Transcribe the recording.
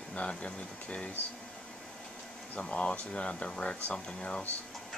Not gonna be the case, because I'm obviously gonna have to wreck something else.